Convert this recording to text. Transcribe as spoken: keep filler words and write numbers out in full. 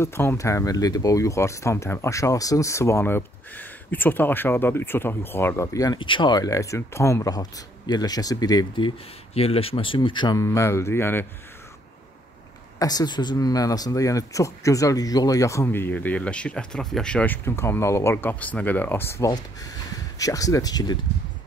Tam təmirlidir. Bu yuxarısı tam təmir. Aşağısını sıvanıb. Üç otaq aşağıdadır, üç otaq yuxarıdadır. Yəni iki ailə üçün tam rahat yerləşəsi bir evdir. Yerləşməsi mükəmməldir. Yəni əsl sözün mənasında, yəni çox gözəl yola yaxın bir yerdə yerləşir. Ətraf yaşayış, bütün kommunalı var, qapısına qədər asfalt. Şəxsi də tikilidir.